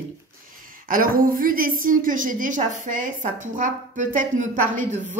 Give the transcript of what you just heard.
Alors, au vu des signes que j'ai déjà faits, ça pourra peut-être me parler de